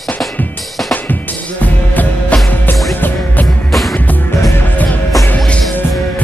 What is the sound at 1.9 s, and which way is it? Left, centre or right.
Music, left.